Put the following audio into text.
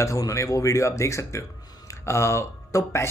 था उन्होंने, वो वीडियो आप देख सकते हो। तो।